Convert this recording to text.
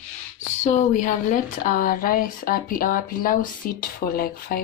So we have let our rice, our pilau sit for like 5